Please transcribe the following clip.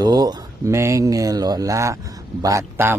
Mengelola Batam.